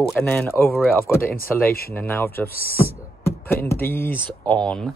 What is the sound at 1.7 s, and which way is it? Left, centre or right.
Speech, left.